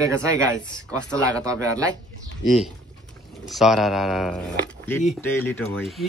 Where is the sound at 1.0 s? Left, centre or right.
Centre.